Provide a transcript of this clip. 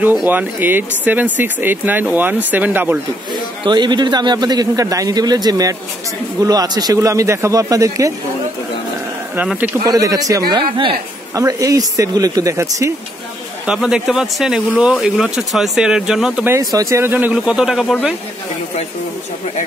01876891722। তো এই ভিডিওটিতে আমি আপনাদেরকে এখানকার ডাইনিং টেবিলের যে ম্যাটগুলো আছে সেগুলো আমি দেখাবো আপনাদেরকে। রান্নাটা একটু পরে দেখাচ্ছি আমরা। হ্যাঁ, আমরা এই সেটগুলো একটু দেখাচ্ছি। তো আপনারা দেখতে পাচ্ছেন এগুলো হচ্ছে 6 চেয়ারের জন্য। তো ভাই 6 চেয়ারের জন্য এগুলো কত টাকা পড়বে? এগুলো প্রাইস পড়বে হচ্ছে আপনার।